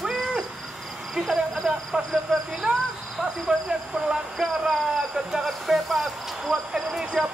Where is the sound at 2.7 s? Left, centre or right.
Centre.